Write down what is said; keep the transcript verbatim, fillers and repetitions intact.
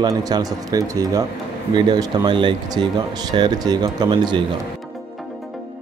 Planning channel subscribe ചെയ്യുക. Video ഇഷ്ടമായി like ചെയ്യുക, ഷെയർ ചെയ്യുക, കമൻറ്റ് ചെയ്യുക.